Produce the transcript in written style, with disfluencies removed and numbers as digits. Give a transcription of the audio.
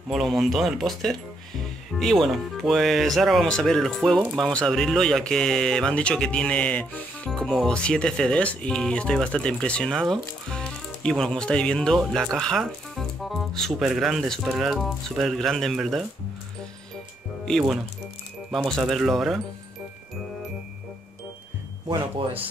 Mola un montón el póster. Y bueno, pues ahora vamos a ver el juego, vamos a abrirlo ya que me han dicho que tiene como 7 CDs y estoy bastante impresionado. Y bueno, como estáis viendo, la caja súper grande, súper, súper grande en verdad. Y bueno, vamos a verlo ahora. Bueno, pues